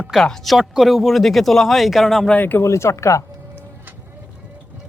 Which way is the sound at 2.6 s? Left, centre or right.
Left.